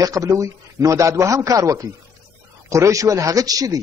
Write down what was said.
قبلوي، نو دا دوهم کار وکړي. قریش ویل هغه څه دی؟